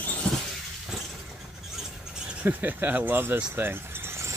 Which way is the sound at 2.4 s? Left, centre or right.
Right.